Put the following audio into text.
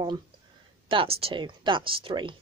That's 2, that's 3.